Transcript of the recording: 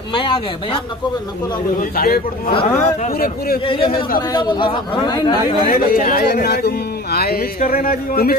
मैं आ गया भैया। पूरे पूरे पूरे आए ना तुम आए। कर रहे ना जी। तुम्ही।